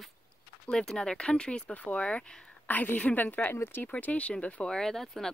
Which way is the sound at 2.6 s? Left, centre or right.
Left.